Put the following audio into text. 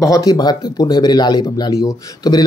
बहुत ही महत्वपूर्ण है मेरे लाल एवं लालियों। तो मेरे।